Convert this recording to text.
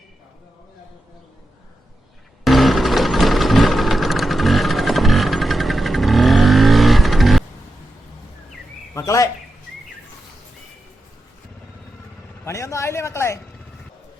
മക്കളെ, പണിയൊന്നും ആയില്ലേ മക്കളെ?